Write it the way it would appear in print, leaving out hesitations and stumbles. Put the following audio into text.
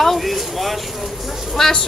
These mushrooms.